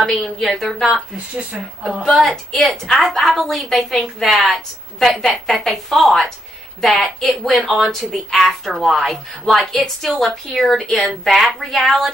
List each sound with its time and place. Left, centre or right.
0.0 s speech: centre
1.1 s speech: right
1.6 s a woman's voice: centre
2.2 s a woman's voice: centre